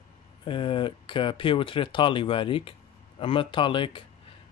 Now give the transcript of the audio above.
کە پێوترێت تاڵی باریک. ئەمە تاڵێک.